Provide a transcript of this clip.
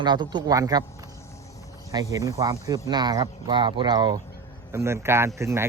เราทุกๆวันครับ ให้เห็นความคืบหน้าครับว่าพวกเราดำเนินการถึงไหน